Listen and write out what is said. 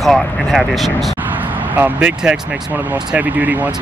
Caught and have issues. BigTex makes one of the most heavy-duty ones.